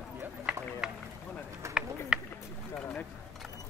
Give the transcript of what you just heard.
Next.